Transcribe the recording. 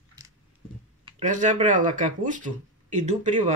Разобрала капусту, иду приваривать.